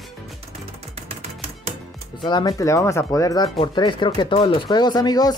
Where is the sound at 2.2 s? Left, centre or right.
Centre.